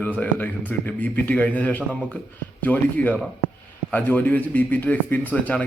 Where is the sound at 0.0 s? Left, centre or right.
Left.